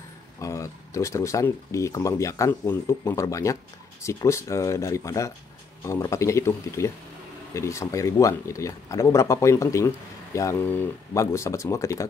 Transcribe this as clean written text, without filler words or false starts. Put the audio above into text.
Terus-terusan dikembangbiakan untuk memperbanyak siklus daripada merpatinya itu gitu ya. Jadi sampai ribuan gitu ya. Ada beberapa poin penting yang bagus sahabat semua ketika